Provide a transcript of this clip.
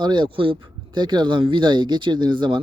Araya koyup tekrardan vidayı geçirdiğiniz zaman.